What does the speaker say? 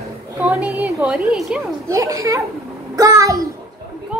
कौन है ये? गौरी है क्या? ये है गौरी।